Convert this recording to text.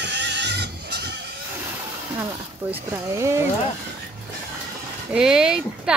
Olha lá, pôs pra ele. Eita!